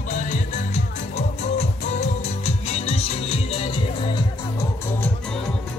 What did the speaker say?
Бар еді, о, о, о, мен үшін ең әдемі.